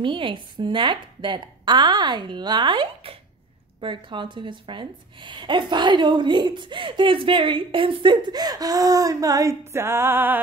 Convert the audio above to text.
Me a snack that I like? Bird called to his friends. If I don't eat this very instant, I might die.